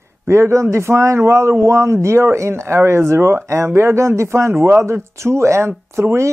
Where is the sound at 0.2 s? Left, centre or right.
Right.